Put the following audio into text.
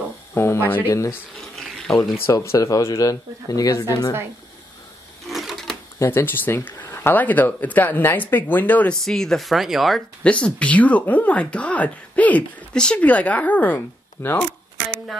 Oh my goodness. I would have been so upset if I was your dad and you guys were doing that. Yeah, it's interesting. I like it though. It's got a nice big window to see the front yard. This is beautiful. Oh my god. Babe, this should be like our room. No? I'm not.